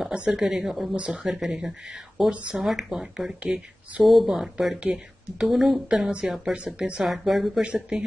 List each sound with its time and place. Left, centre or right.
0.2 s speech: centre
0.5 s a woman's voice: centre
5.9 s speech: centre
6.2 s a woman's voice: centre
7.1 s a woman's voice: centre
7.6 s speech: centre